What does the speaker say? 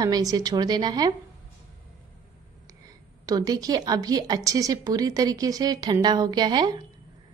हमें इसे छोड़ देना है। तो देखिए अब ये अच्छे से पूरी तरीके से ठंडा हो गया है।